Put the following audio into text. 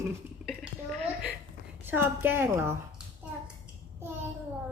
ชอบแกล้งเหรอ แกล้ง